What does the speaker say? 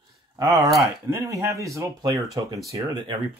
All right, and then we have these little player tokens here that every